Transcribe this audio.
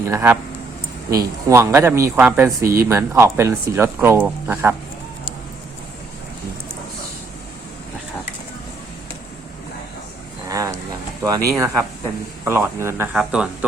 นะครับ นี่ห่วงก็จะมีความเป็นสีเหมือนออกเป็นสีรถโกลนะครับ นะครับ อย่างตัวนี้นะครับเป็นประหลอดเงินนะครับส่วน